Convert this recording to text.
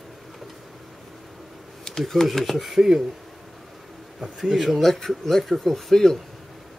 Because it's a field. A field. It's electrical field.